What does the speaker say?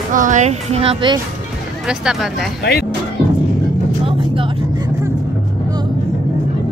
और यहाँ पे रास्ता बंद है। Oh my God.